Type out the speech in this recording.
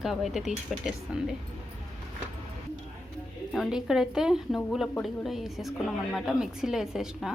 అవైతే తీసి పెట్టేస్తుంది. అండి ఇక్కడైతే నువ్వుల పొడి కూడా వేసేసుకున్నాం అనమాట. మిక్సీలో వేసేసిన.